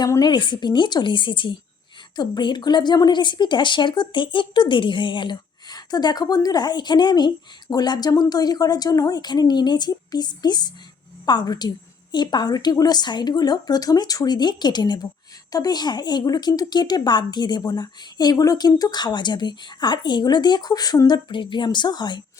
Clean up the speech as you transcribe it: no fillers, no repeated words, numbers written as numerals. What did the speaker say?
জামুনের recipe নিয়ে চলে এসেছি। তো ব্রেড গোলাপ জামুনের রেসিপিটা শেয়ার করতে একটু দেরি হয়ে গেল। তো দেখো বন্ধুরা, এখানে আমি গোলাপ জামুন তৈরি করার জন্য এখানে নিয়ে নিয়েছি পিস পিস পাউরুটি। এই পাউরুটিগুলো সাইডগুলো প্রথমে ছুরি দিয়ে কেটে নেব। তবে হ্যাঁ, এগুলো কিন্তু কেটে বাদ দিয়ে দেব না, এগুলো কিন্তু খাওয়া যাবে। আর এগুলো দিয়ে খুব সুন্দর ব্রেড ক্রামসও হয়।